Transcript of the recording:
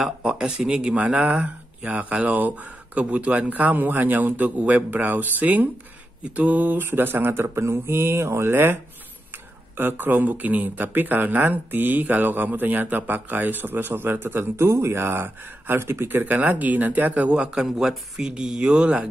OS ini gimana? Ya, kalau kebutuhan kamu hanya untuk web browsing, itu sudah sangat terpenuhi oleh Chromebook ini. Tapi kalau nanti, kalau kamu ternyata pakai software-software tertentu, ya harus dipikirkan lagi. Nanti aku akan buat video lagi.